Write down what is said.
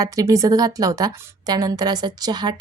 रात्री भिजत घातला होता. त्यानंतर असा चहा.